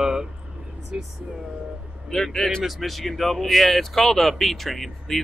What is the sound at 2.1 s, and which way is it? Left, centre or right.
Speech, centre.